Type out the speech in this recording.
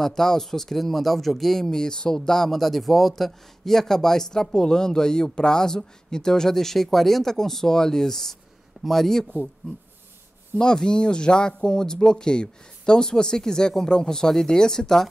Natal, as pessoas querendo mandar o videogame, soldar, mandar de volta e acabar extrapolando aí o prazo. Então eu já deixei 40 consoles Mariko novinhos já com o desbloqueio. Então se você quiser comprar um console desse, tá?